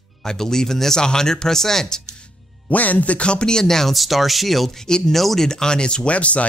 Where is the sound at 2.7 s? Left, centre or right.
Left; by 5.4 s centre.